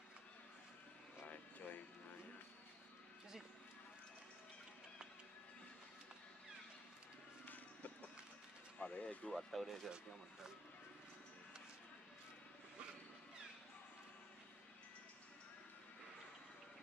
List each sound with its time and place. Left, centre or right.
1.2 s vehicle: left
7.4 s music: left
8.7 s vehicle: left
9.3 s speech: centre